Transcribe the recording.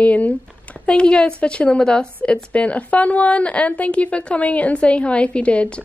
Thank you guys for chilling with us. It's been a fun one, and thank you for coming and saying hi if you did.